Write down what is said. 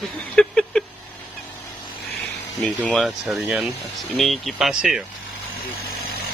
Ini semua jaringan. Ini kipasnya ya.